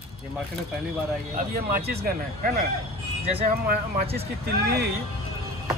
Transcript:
ये मार्केट में पहली बार आई है। अब ये माचिस गन है, है ना। जैसे हम माचिस की तिल्ली।